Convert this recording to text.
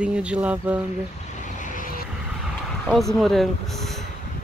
De lavanda. Olha os morangos.